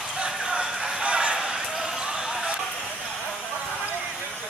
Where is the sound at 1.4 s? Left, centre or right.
Centre.